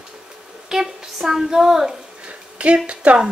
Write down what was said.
Kip tandoori. Kip.